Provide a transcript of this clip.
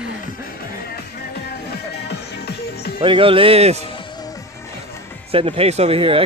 Way to go, Liz. Setting the pace over here.